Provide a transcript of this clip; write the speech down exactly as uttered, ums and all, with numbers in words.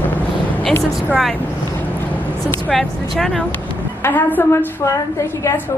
And subscribe. Subscribe to the channel. I had so much fun. Thank you guys for